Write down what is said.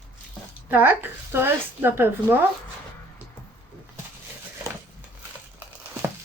Tak, to jest na pewno.